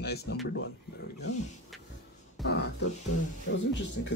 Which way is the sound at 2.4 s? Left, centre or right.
Centre.